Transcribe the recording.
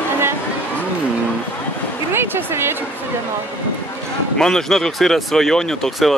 Ne. Grynai čia sėdėčiau visą dienos dabar. Mano, žinot, koks yra svajonių toksai va.